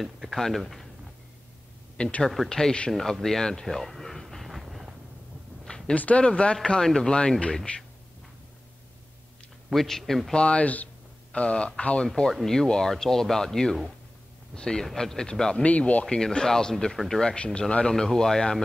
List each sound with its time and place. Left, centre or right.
0.0 s a sound: centre
0.4 s speech: centre
2.0 s speech: centre
2.9 s a sound: centre
5.9 s speech: left
9.7 s speech: centre
10.3 s speech: left
15.6 s speech: left
16.2 s speech: centre